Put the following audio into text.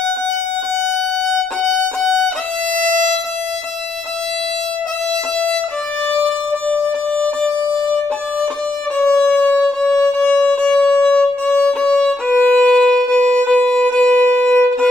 (no speech)